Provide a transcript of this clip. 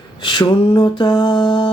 শূন্যতা।